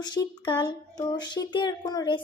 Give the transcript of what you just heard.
শীতকাল, তো শীতের কোনো।